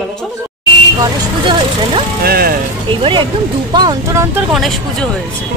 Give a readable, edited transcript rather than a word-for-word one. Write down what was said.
গণেশ পুজো হয়েছে না? হ্যাঁ। এইবারে একদম দুপা অন্তর অন্তর গণেশ পুজো হয়েছে।